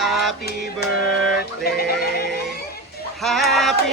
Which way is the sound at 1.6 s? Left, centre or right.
Left.